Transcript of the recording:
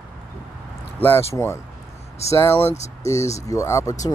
Last one. Silence is your opportunity.